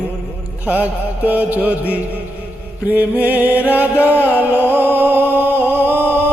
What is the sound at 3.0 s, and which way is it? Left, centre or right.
Music, right.